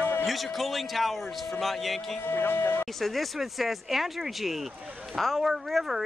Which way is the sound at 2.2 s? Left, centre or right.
Left.